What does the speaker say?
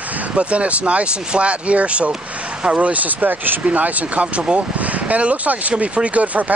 But then it's nice and flat here, so I really suspect it should be nice and comfortable. And it looks like it's going to be pretty good for a